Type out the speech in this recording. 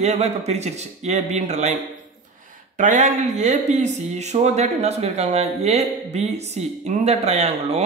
ஏவை இப்போ பிரிச்சிருச்சு ஏபின்ற line. Triangle ABC show that என்ன சொல்லியிருக்காங்க? ஏபிசி இந்த ட்ரையாங்கிளும்.